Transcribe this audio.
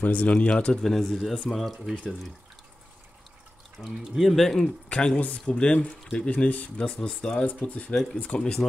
Wenn ihr sie noch nie hattet, wenn ihr sie das erste Mal habt, riecht ihr sie. Hier im Becken kein großes Problem, wirklich nicht. Das, was da ist, putze ich weg. Es kommt nichts Neues.